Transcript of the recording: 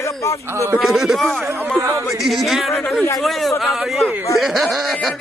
Up off you, little bro. On my mama. 12. Oh, yeah.